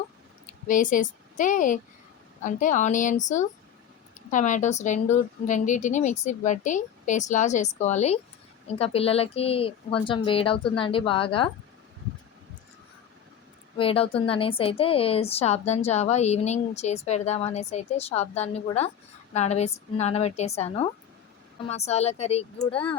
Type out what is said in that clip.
వేసేస్తే, అంటే onions tomatoes రెండింటిని మిక్సీ బట్టి పేస్ట్లా చేసుకోవాలి. ఇంకా పిల్లలకి కొంచెం వేడవుతుందండి, బాగా వేడవుతుంది అనేసి అయితే సాబ్దాన్ జావా ఈవినింగ్ చేసి పెడదాం అనేసి అయితే సాబ్దాన్ని కూడా నానబెట్టేశాను. మసాలా కర్రీ కూడా.